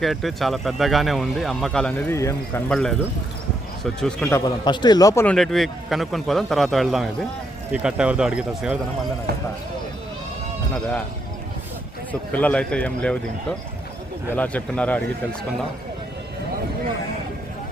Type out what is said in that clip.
Market చాలా పెద్దగానే ఉంది, అమ్మకాలు అనేది ఏం కనబడలేదు. సో చూసుకుంటా పోదాం. ఫస్ట్ ఈ లోపల ఉండేటివి కనుక్కొని పోదాం, తర్వాత వెళ్దాం. ఇది ఈ కట్ట ఎవరిదో అడిగి తెలుసు. ఎవరిదన్నా మందనా కట్ట అన్నదా? సో పిల్లలు అయితే ఏం లేవు దీంట్లో. ఎలా చెప్పినారో అడిగి తెలుసుకుందాం.